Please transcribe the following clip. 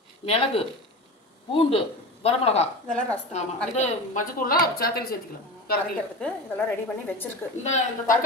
மிளகு, பூண்டு, வரமிளகா இதெல்லாம் ரசத்துக்கு. ஆமாம், இது மஞ்சத்தூள்லாம் சேர்த்து சேர்த்துக்கலாம். அரைக்கிறதுக்கு இதெல்லாம் ரெடி பண்ணி வச்சிருக்கு. இந்த.